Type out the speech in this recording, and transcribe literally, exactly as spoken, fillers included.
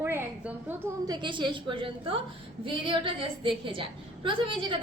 করে একদম প্রথম থেকে শেষ পর্যন্ত ভিডিওটা জাস্ট দেখে যান। প্রথমে যেটা।